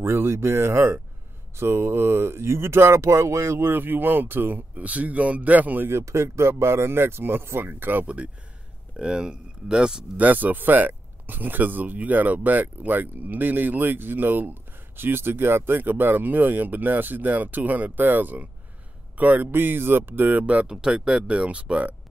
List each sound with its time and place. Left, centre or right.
0.0 s speech: right
3.7 s speech: right
4.8 s speech: right
5.9 s speech: right
8.9 s speech: centre
10.1 s speech: right
20.6 s speech: centre